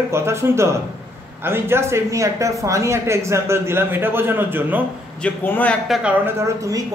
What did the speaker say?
কথা শুনতে হবে। আমি জাস্ট এমনি একটা ফানি একটা এক্সাম্পল দিলাম এটা বোঝানোর জন্য যে কোনো একটা কারণে ধরো তুমি।